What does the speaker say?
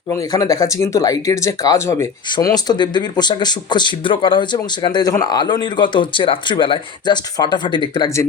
এবং এখানে দেখাচ্ছি কিন্তু লাইটের যে কাজ হবে, সমস্ত দেবদেবীর পোশাকে সূক্ষ্ম ছিদ্র করা হয়েছে এবং সেখান থেকে যখন আলো নির্গত হচ্ছে রাত্রিবেলায়, জাস্ট ফাটাফাটি দেখতে লাগছে।